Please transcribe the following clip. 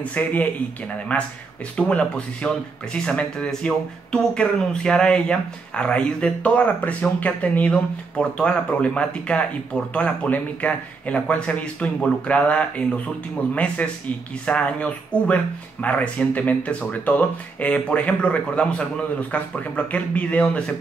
Serie y quien además estuvo en la posición precisamente de CEO, tuvo que renunciar a ella a raíz de toda la presión que ha tenido por toda la problemática y por toda la polémica en la cual se ha visto involucrada en los últimos meses y quizá años Uber, más recientemente sobre todo. Por ejemplo, recordamos algunos de los casos, por ejemplo, aquel video donde se